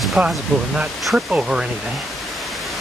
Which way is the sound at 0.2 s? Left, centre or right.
Centre.